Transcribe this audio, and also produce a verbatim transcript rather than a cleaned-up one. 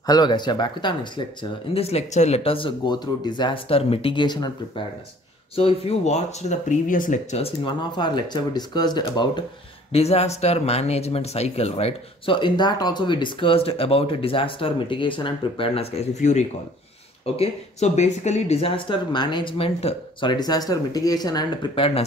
Hello guys, we are back with our next lecture. In this lecture, let us go through disaster mitigation and preparedness. So if you watched the previous lectures, in one of our lecture we discussed about disaster management cycle, right? So in that also we discussed about disaster mitigation and preparedness, guys, if you recall. Okay, so basically disaster management, sorry, disaster mitigation and preparedness.